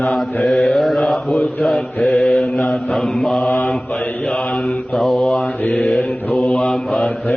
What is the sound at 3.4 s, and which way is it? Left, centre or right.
Mantra, left.